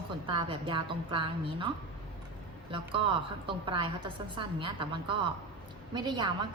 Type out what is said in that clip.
ขนตาแบบยาวตรงกลางอย่างนี้เนาะ แล้วก็ข้างตรงปลายเขาจะสั้นๆอย่างเงี้ย แต่มันก็ ไม่ได้ยาวมาก